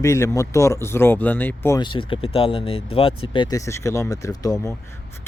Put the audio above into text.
Мотор зроблений, повністю відкапіталений 25 тисяч кілометрів тому. В